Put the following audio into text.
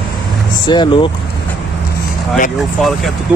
Cê é louco. Aí eu falo que é tudo.